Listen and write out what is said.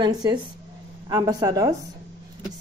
Excellencies, Ambassadors,